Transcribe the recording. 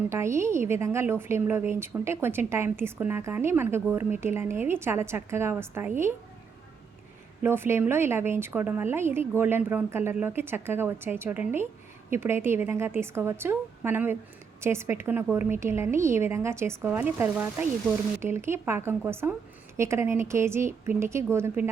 ఉంటాయి. ఈ విధంగా లో ఫ్లేమ్లో వేయించుకుంటే కొంచెం టైం తీసుకున్నా కానీ మనకు గోరుమిటీలు అనేవి చాలా చక్కగా వస్తాయి. లో ఫ్లేమ్లో ఇలా వేయించుకోవడం వల్ల ఇది గోల్డెన్ బ్రౌన్ కలర్లోకి చక్కగా వచ్చాయి చూడండి. ఇప్పుడైతే ఈ విధంగా తీసుకోవచ్చు. మనం చేసి పెట్టుకున్న గోరుమిటీలన్నీ ఈ విధంగా చేసుకోవాలి. తరువాత ఈ గోరుమిటీలకి పాకం కోసం ఇక్కడ నేను కేజీ పిండికి గోధుమ పిండి.